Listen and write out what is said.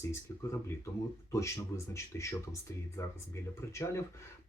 Російські кораблі. Тому точно визначити, що там стоїть зараз біля причалів,